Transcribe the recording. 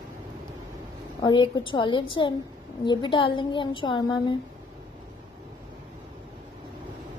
और ये कुछ ऑलिव्स हैं, ये भी डाल लेंगे हम शौरमा में।